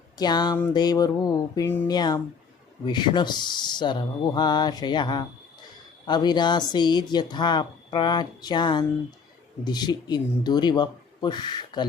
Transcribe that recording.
क्यां देवरूपिण्यां विष्णुः सर्वगुहाशयः। अविरासीद् यथा प्राच्यां दिशि इन्दुरिव पुष्कले।